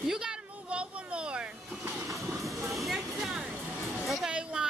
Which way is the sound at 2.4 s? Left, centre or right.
Centre.